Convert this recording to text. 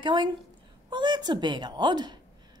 Going, well, that's a bit odd.